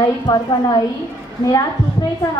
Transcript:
है, पर्खन है, मेरा थुप्रै छन्।